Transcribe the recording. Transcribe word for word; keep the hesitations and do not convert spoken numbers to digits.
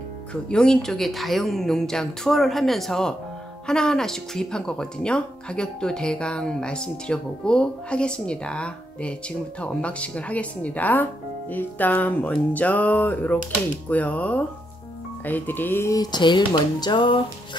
그 용인 쪽에 다육농장 투어를 하면서 하나하나씩 구입한 거거든요. 가격도 대강 말씀드려보고 하겠습니다. 네, 지금부터 언박싱을 하겠습니다. 일단 먼저 이렇게 있고요. 아이들이 제일 먼저.